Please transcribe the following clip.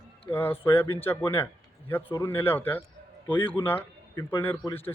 सोयाबीनच्या गोण्या ह्या चोरून नेल्या होत्या. तोही गुन्हा पिंपळनेर पोलीस स्टेशन.